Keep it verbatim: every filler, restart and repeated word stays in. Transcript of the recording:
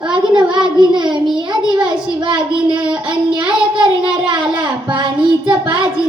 वाघीण वाघीण मी आदिवासी वाघीण, अन्याय करणाराला पाणीच पाजीन.